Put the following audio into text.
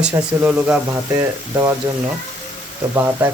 বসাইছিল লোগা ভাতে দেওয়ার জন্য। তো ভাত।